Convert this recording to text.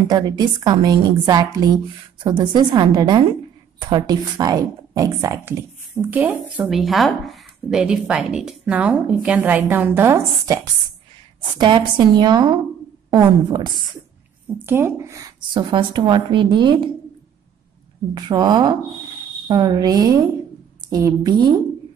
It is coming exactly. So this is 135 exactly. Okay, so we have verified it. Now you can write down the steps in your own words. Okay, so first what we did, draw a ray AB.